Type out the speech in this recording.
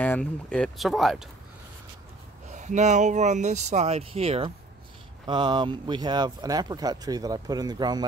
And it survived. Now over on this side here, we have an apricot tree that I put in the ground.